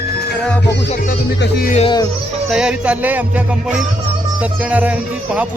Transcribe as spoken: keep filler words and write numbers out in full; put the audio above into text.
तर बघू शकता तुम्ही कशी अ, तयारी चालली आहे आमच्या कंपनीत सत्यनारायणची. पहा.